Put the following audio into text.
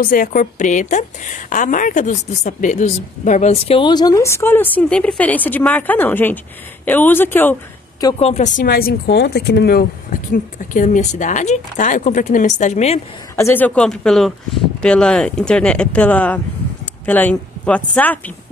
Usei a cor preta. A marca dos barbantes que eu uso, eu não escolho assim, não tem preferência de marca não, gente. Eu uso a que eu compro assim mais em conta aqui na minha cidade, tá? Eu compro aqui na minha cidade mesmo. Às vezes eu compro pela internet, pela WhatsApp.